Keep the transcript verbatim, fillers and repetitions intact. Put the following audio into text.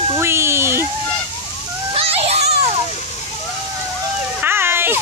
Wee. Hi.